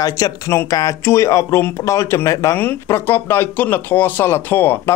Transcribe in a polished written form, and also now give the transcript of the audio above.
ចិត្តក្នុងការជួយអប់រំផ្ដល់ចំណេះដឹងប្រកបដោយគុណធម៌សីលធម៌។